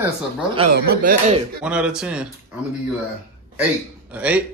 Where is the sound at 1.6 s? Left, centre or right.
Centre.